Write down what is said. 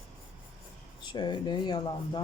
Şöyle yalandan.